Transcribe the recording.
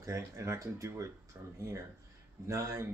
Okay, and I can do it from here. 9.